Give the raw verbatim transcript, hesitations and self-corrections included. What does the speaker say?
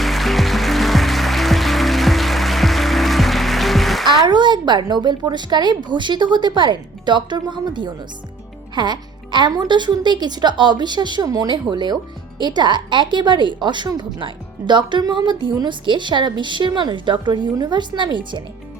আরও একবার নোবেল পুরস্কারে ভূষিত হতে পারেন ডক্টর মোহাম্মদ ইউনূস। হ্যাঁ, এমনটা শুনতে কিছুটা অবিশ্বাস্য মনে হলেও এটা একেবারেই অসম্ভব নয়। ডক্টর মোহাম্মদ ইউনূসকে সারা বিশ্বের মানুষ ডক্টর ইউনিভার্স নামেই চেনে।